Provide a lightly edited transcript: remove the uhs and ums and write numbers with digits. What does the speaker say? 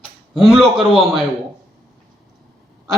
હુમલો કરવામાં આવ્યો.